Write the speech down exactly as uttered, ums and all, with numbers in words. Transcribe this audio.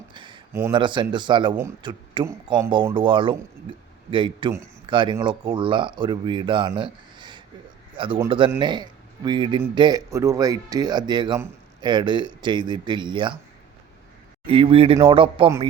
മൂന്നര സെൻറ്റ് സ്ഥലവും ചുറ്റും കോമ്പൗണ്ട് വാളും ഗേറ്റും കാര്യങ്ങളൊക്കെ ഉള്ള ഒരു വീടാണ്. അതുകൊണ്ട് തന്നെ വീടിന്റെ ഒരു റേറ്റ് അദ്ദേഹം ആഡ് ചെയ്തിട്ടില്ല. ഈ വീടിനോടൊപ്പം.